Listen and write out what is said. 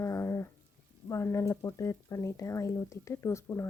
வாணலில் போட்டு இது பண்ணிட்டேன். ஆயில் ஊற்றிட்டு 2 ஸ்பூன்.